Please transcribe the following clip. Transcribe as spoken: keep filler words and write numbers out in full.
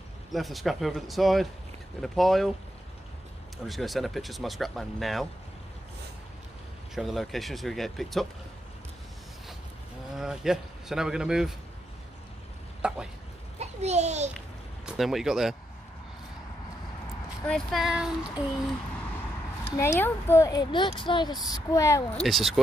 Left the scrap over at the side in a pile. I'm just gonna send a picture to my scrap man now. Show him the location so we get it picked up. Uh, yeah, so now we're gonna move that way. Then what you got there? I found a nail, but it looks like a square one. It's a square.